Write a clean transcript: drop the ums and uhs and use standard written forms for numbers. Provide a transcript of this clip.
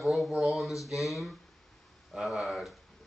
Overall in this game.